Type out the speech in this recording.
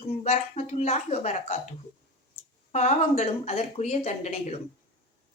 வரஹ்மத்துல்லாஹி வபரகாத்துஹு. பாவங்களும் அதற்குரிய தண்டனைகளும்.